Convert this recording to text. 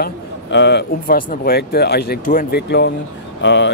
Umfassende Projekte, Architekturentwicklung.